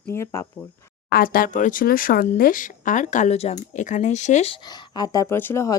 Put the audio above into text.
আর পাঁপড়। আর তারপরে ছিল সন্দেশ আর কালো জাম, এখানেই শেষ। আর তারপরে ছিল।